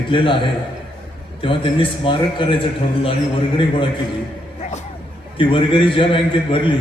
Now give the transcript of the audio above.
घेतलेला आहे. तेव्हा त्यांनी स्मारक करायचं ठरवलं आणि वर्गणी गोळा केली. ती वर्गणी ज्या बँकेत भरली.